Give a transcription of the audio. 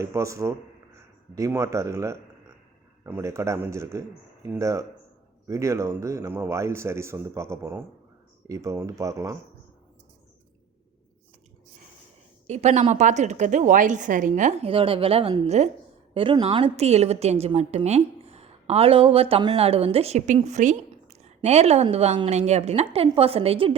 Bypass road, DMart அருகில் நம்முடைய கடை அமைஞ்சிருக்கு. இந்த வீடியோவில் வந்து நம்ம வாயில் சாரீஸ் வந்து பார்க்க போகிறோம். இப்போ வந்து பார்க்கலாம். இப்போ நம்ம பார்த்துட்டு இருக்கிறது வாயில் சாரீங்க. இதோட விலை வந்து வெறும் 475 மட்டுமே. ஆல் ஓவர் தமிழ்நாடு வந்து ஷிப்பிங் ஃப்ரீ. நேரில் வந்து வாங்கினீங்க அப்படின்னா 10%